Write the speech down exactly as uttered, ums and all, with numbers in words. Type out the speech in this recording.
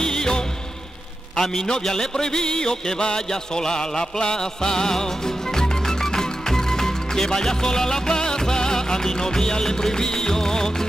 A mi novia le prohibío que vaya sola a la plaza. Que vaya sola a la plaza, a mi novia le prohibío.